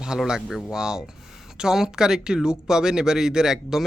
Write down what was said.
ভালো লাগবে। ওয়াও, চমৎকার একটি লুক পাবেন এবারে ঈদের একদম।